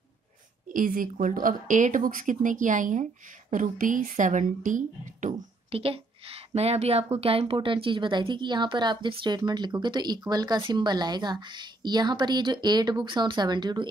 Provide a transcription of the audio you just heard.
Is equal to, अब 8 books कितने की आई हैं, ₹72। ठीक है, मैं अभी आपको क्या इंपॉर्टेंट चीज़ बताई थी कि यहाँ पर आप जब स्टेटमेंट लिखोगे तो इक्वल का सिंबल आएगा। यहाँ पर ये जो 8 बुक्स और 72।